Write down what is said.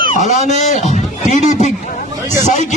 అలానే TDP cycle.